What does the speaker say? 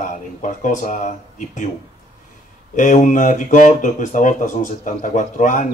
Un qualcosa di più. È un ricordo, e questa volta sono 74 anni.